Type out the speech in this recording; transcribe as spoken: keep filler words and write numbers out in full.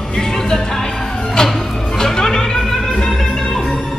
Your shoes untied. No, no, no, no, no, no, no, no, no!